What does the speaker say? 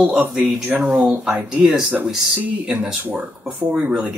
Of the general ideas that we see in this work before we really get